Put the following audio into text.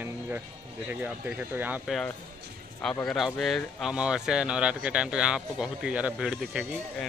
And जैसे कि आप देखें तो यहाँ पे आप अगर आओगे अमावस्या या नवरात्र के टाइम तो यहाँ आपको बहुत ही ज़्यादा भीड़ दिखेगी।